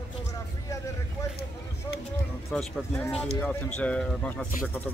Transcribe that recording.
No, coś pewnie mówi o tym, że można sobie